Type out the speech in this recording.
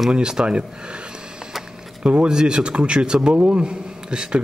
Оно не станет. Вот здесь вот вкручивается баллон. То есть это